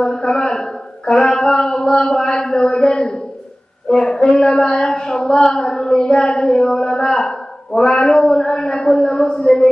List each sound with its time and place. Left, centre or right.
0.0 s a man's voice: centre
0.6 s a sound: centre
1.2 s a man's voice: centre
4.6 s a sound: left
5.0 s a man's voice: centre
6.9 s a man's voice: centre
8.0 s a man's voice: centre
8.5 s a man's voice: centre
9.5 s a sound: left